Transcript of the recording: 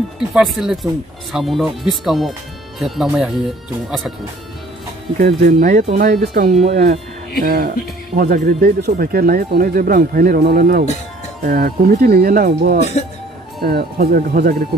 90% le chung samung no buskang wo khe tnangmai ya hing ye chung asa khe ou. Hing khe je nai ye tongnai buskang Hojagri date souhphai khe nai ye tongnai je brang phainai rao no le nrao committee ni ye nrao bo Hojagri.